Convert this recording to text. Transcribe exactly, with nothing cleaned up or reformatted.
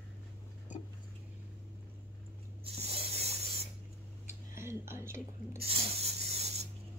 And I'll take from this side.